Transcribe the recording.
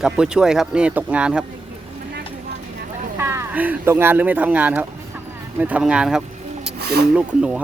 กับผู้ช่วยครับนี่ตกงานครับ ตกงานหรือไม่ทำงานครับ ไม่ทำงานครับ เป็นลูกคุณหนู